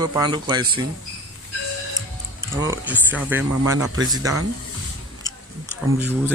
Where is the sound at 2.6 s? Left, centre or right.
Centre.